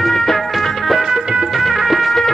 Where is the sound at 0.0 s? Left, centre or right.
Centre.